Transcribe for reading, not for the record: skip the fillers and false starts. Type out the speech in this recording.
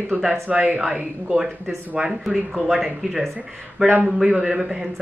तो that's why I got this one. थोड़ी Goa type की ड्रेस है, बट आप मुंबई वगैरह में पहन।